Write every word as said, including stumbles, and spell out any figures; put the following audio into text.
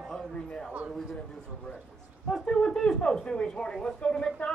Hungry now. What are we gonna do for breakfast? Let's do what these folks do each morning. Let's go to McDonald's.